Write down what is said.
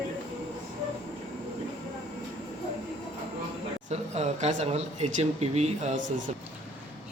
Sir, काय सांगाल HMPV संसर्ग?